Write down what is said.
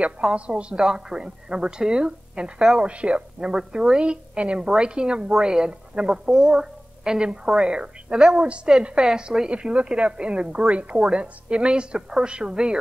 Apostles' doctrine. Number two, and fellowship. Number three, and in breaking of bread. Number four, and in prayers. Now that word steadfastly, if you look it up in the Greek concordance, it means to persevere.